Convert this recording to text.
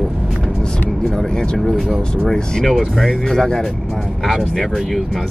And this, you know, the engine really goes to race. You know what's crazy? Because I got it. Mine I've never used my